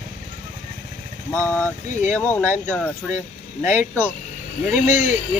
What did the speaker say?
మాకి ఏమో న్యాయం చూడి నైట్ 8.